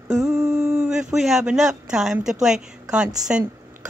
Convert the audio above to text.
Ooh, if we have enough time to play.